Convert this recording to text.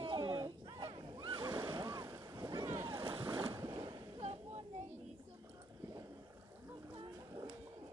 Come on, ladies.